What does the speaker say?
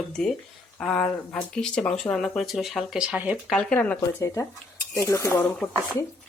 দিয়ে। আর ভাগ্যিস যে মাংস রান্না করেছিল শালকে সাহেব, কালকে রান্না করেছে এটা, তো এগুলোকে গরম করতেছি।